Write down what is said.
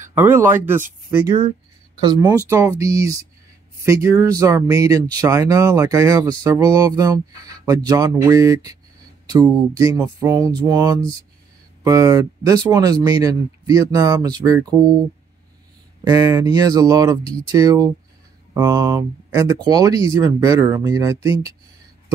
I really like this figure because most of these figures are made in China. Like I have several of them, like John Wick to Game of Thrones ones. But this one is made in Vietnam. It's very cool. And he has a lot of detail. And the quality is even better. I mean, I think the